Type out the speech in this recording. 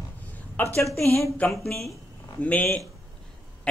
अब चलते हैं कंपनी में।